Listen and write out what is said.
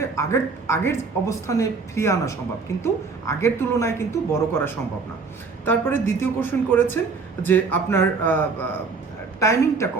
আগের আগের অবস্থানে ফিরিয়ে আনা সম্ভব, কিন্তু আগের তুলনায় কিন্তু বড় করা সম্ভব না। তারপরে দ্বিতীয় কোশ্চেন করেছেন যে আপনার টাইমিংটা।